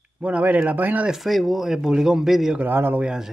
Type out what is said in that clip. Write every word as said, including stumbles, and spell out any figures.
Bueno, a ver, en la página de Facebook eh, publicó un vídeo que ahora lo voy a enseñar.